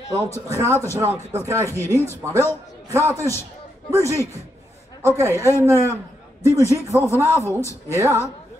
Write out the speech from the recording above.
Want gratis drank, dat krijg je hier niet, maar wel gratis muziek. Oké, en die muziek van vanavond, ja.